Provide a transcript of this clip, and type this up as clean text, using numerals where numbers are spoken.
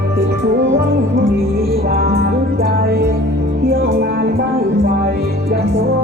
ติดพวงผู้ดีหวานใจ เที่ยวงานบั้งไฟยโส